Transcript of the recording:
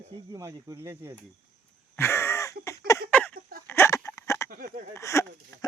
शीक माझी कुर्ल्याची आहे ती.